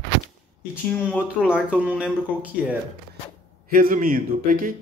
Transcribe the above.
E tinha um outro lá que eu não lembro qual que era. Resumindo, eu peguei.